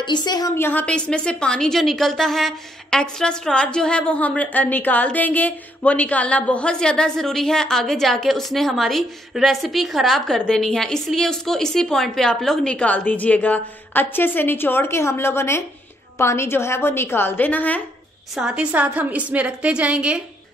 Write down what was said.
इसे हम यहाँ पे इसमें से पानी जो निकलता है, एक्स्ट्रा स्टार्च जो है वो हम निकाल देंगे। वो निकालना बहुत ज़्यादा ज़रूरी है, आगे जाके उसने हमारी रेसिपी ख़राब कर देनी है, इसलिए उसको इसी पॉइंट पे आप लोग निकाल दीजिएगा। अच्छे से निचोड़ के हम लोगों ने पानी जो है वो निकाल देना है। साथ ही साथ हम इसमें रखते जाएंगे।